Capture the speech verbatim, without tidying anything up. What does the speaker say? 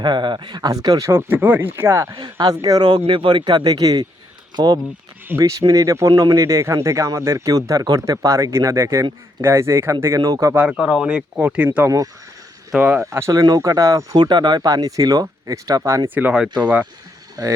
আজকে ওর শক্তি পরীক্ষা, আজকে ওর অগ্নি পরীক্ষা, দেখি ও বিশ মিনিটে পনেরো মিনিটে এখান থেকে আমাদেরকে উদ্ধার করতে পারে কিনা। দেখেন গাইজ, এখান থেকে নৌকা পার করা অনেক কঠিনতম। তো আসলে নৌকাটা ফুটা নয়, পানি ছিল, এক্সট্রা পানি ছিল হয়তো বা।